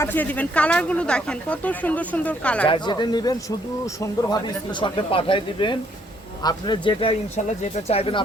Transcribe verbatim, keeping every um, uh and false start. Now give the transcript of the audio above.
পাঠিয়ে দিবেন। কালারগুলো দেখেন, কত সুন্দর সুন্দর কালার। যার যেটা নেবেন শুধু সুন্দরভাবে স্ক্রিনশটে পাঠিয়ে দিবেন। আপনি যেটা ইনশাল্লাহ যেটা চাইবেন।